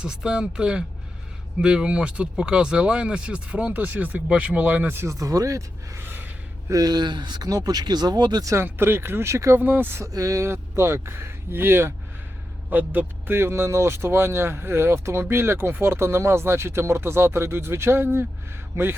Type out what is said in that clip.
Асистенти. Дивимось, тут показує Lane Assist, Front Assist, як бачимо, Lane Assist горить. З кнопочки заводиться. Три ключика в нас. Так, є адаптивне налаштування автомобіля, комфорту нема, значить, амортизатори йдуть звичайні. Ми їх